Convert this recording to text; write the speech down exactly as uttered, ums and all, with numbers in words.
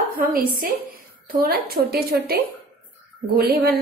अब हम इसे थोड़ा छोटे छोटे गोले बना।